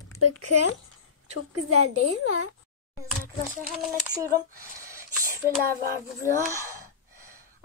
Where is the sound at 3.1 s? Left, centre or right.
Centre.